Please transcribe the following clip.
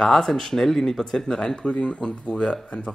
Rasend schnell in die Patienten reinprügeln und wo wir einfach